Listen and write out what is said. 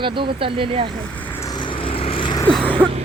दोघं चाललेले आहे.